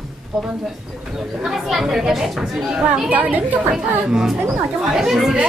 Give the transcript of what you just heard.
Wow, trời, đứng trong mặt quá, đứng ngồi trong mặt.